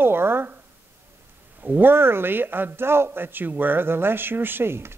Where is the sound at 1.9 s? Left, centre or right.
Right.